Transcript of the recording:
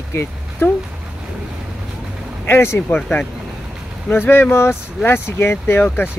Que tú eres importante. Nos vemos la siguiente ocasión.